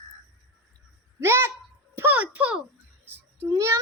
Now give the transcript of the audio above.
ফু ফু, তুমি।